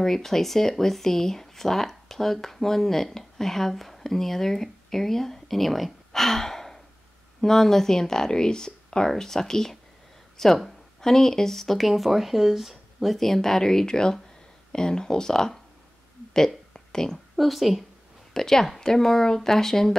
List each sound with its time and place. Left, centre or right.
0.0 s speech: centre
16.3 s a sound: centre
17.4 s a woman's voice: centre
18.3 s speech: centre